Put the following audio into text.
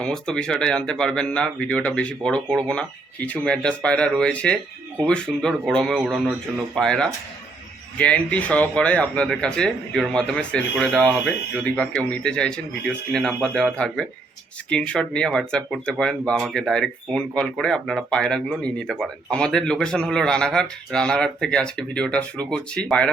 সমস্ত বিষয়টা জানতে পারবেন না, ভিডিওটা বেশি বড় করব না। কিছু ম্যাড্রাস পায়রা রয়েছে, খুবই সুন্দর গরমে উড়ানোর জন্য পায়রা, গ্যারান্টি সহকারে আপনাদের কাছে ভিডিওর মাধ্যমে সেল করে দেওয়া হবে। যদি বা কেউ নিতে চাইছেন, ভিডিও স্ক্রিনে নাম্বার দেওয়া থাকবে, স্ক্রিনশট নিয়ে হোয়াটসঅ্যাপ করতে পারেন বা আমাকে direct phone call করে আপনারা পায়রাগুলো নিয়ে নিতে পারেন। আমাদের লোকেশন হলো রানাঘাট। রানাঘাট থেকে আজকে ভিডিওটা শুরু করছি। পায়রা।